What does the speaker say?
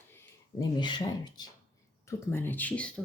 Не мішають. Тут в мене чисто.